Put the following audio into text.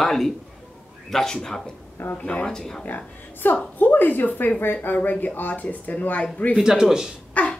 That should happen. Na wache happen. Yeah. So, who is your favorite reggae artist and why? Briefly. Peter Tosh. Ah.